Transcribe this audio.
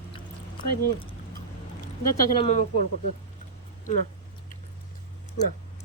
খাইনি। চাচারা মোমো ফোন করতো না না।